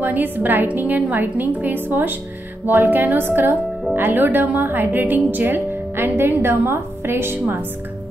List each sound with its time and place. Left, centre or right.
0.0 s speech: right